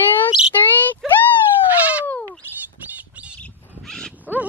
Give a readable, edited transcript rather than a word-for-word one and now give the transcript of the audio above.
2, 3, go!